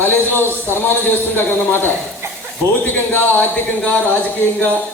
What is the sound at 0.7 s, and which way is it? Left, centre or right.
Speech, left.